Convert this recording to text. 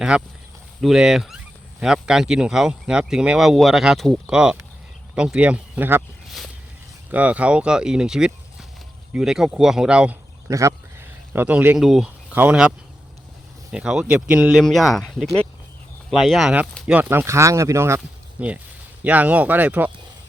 นะครับ ดูแล นะครับการกินของเขานะครับ ถึงแม้ว่าวัวราคาถูกก็ ต้องเตรียมนะครับ ก็เขาก็อีกหนึ่งชีวิต อยู่ในครอบครัวของเรานะครับ เราต้องเลี้ยงดูเขานะครับ เนี่ยเขาก็เก็บกินเล็มหญ้าเล็กๆปลายหญ้านะครับ ยอดน้ำค้างครับพี่น้องครับเนี่ยหญ้างอกก็ได้เพราะ